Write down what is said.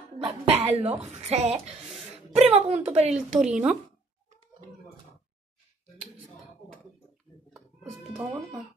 Bello, sì. Primo punto per il Torino. Aspetta.